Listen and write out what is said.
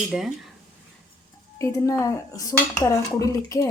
ಇದೆ. ಇದನ್ನು ಸೂಪ್ ಥರ ಕುಡಿಲಿಕ್ಕೆ.